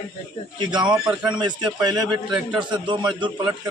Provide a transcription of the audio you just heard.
कि गांवा प्रखंड में इसके पहले भी ट्रैक्टर से 2 मजदूर पलट कर।